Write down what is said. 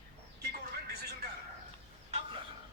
কি করবেন? ডিসিশন কার? আপনার।